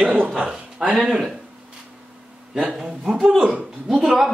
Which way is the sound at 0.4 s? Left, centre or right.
Centre.